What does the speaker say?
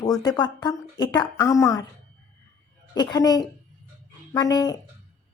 বলতে পারতাম এটা আমার। এখানে মানে।